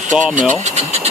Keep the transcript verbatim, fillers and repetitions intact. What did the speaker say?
Sawmill.